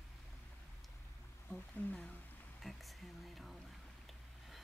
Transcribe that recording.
Open mouth, exhale it all out.